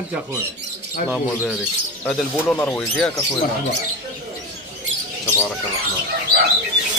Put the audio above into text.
انت أخويا. اللهم بارك. هذا البولو نرويج ياك أخويا؟ مرحبا. تبارك الرحمن.